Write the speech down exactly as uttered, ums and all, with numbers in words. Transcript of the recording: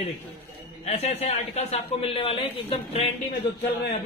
देखिए ऐसे ऐसे आर्टिकल्स आपको मिलने वाले हैं कि एकदम ट्रेंडी में जो चल रहे हैं अभी।